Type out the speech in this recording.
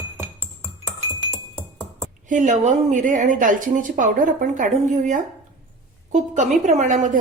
हे लवंग, मिरे आणि दालचिनीची पावडर आपण काढून घेऊया. खूप कमी प्रमाणामध्ये.